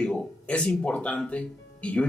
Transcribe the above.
Digo, es importante, y yo